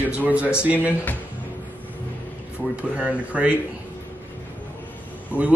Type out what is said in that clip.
Absorbs that semen before we put her in the crate. But we